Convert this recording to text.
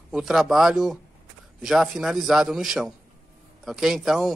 O trabalho já finalizado no chão, tá ok? Então,